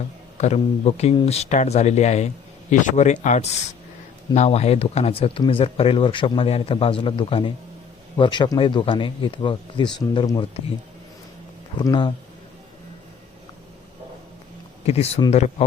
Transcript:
कारण booking start झालेली आहे. ईश्वरी आर्ट्स नाव आहे दुकानाचं. तुम्ही जर परेल वर्कशॉपमध्ये आले तर बाजूला दुकान आहे, वर्कशॉपमध्ये दुकान आहे. इथं बघा किती सुंदर मूर्ती आहे. पूर्ण किती सुंदर.